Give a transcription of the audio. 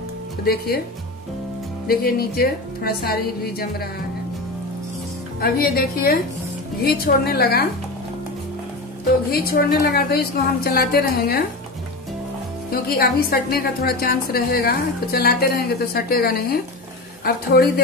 तो देखिए नीचे थोड़ा सारी भी जम रहा है। अभी ये देखिए घी छोड़ने लगा। तो घी छोड़ने लगा तो इसको हम चलाते रहेंगे, क्योंकि अभी सटने का थोड़ा चांस रहेगा, तो चलाते रहेंगे तो सटेगा नहीं। अब थोड़ी देर।